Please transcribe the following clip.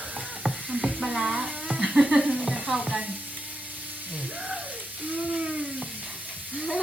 น้ำพริกปลาร้า มันจะเข้ากัน